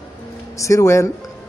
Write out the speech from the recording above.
سروال.